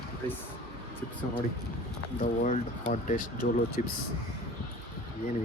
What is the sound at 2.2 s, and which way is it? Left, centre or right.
Speech, left.